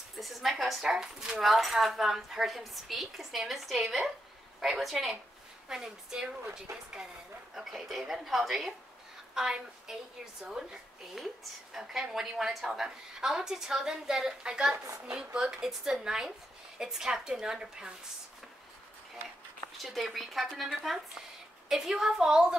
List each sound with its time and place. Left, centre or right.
0.2 s a woman's voice: centre
0.9 s a woman's voice: centre
1.4 s a woman's voice: centre
7.5 s a woman's voice: centre
19.8 s a woman's voice: centre